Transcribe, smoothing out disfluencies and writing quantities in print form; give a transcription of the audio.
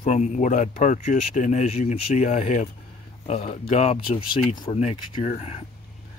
From what I'd purchased, and as you can see, I have gobs of seed for next year.